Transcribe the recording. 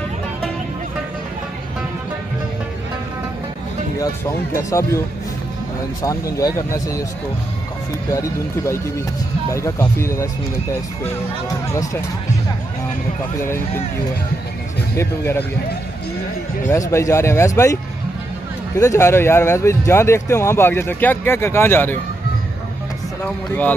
यार साउंड कैसा भी हो, इंसान को एंजॉय करना चाहिए इसको। काफ़ी प्यारी धुन थी बाइक की भी, बाइक का काफ़ी ज़्यादा इसमें मिलता है, इस पर इंटरेस्ट है। हाँ, मतलब काफ़ी ज़्यादा इनकी वो है, वेप वगैरह भी है। वैस भाई जा रहे हैं। वैस भाई किधर जा रहे हो यार? वैस भाई जहाँ देखते हो वहाँ भाग जाते हो। क्या क्या कहाँ जा रहे हो? अस्सलाम।